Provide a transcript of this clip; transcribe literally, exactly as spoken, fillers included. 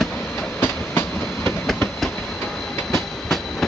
(no speech)